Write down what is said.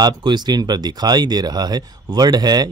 आपको स्क्रीन पर दिखाई दे रहा है, वर्ड है।